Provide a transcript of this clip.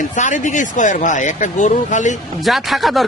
চারিদিকে স্কোয়ার ভাই, একটা গরুর খালি যা থাকা দরকার।